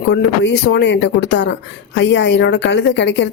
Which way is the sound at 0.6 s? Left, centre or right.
Left.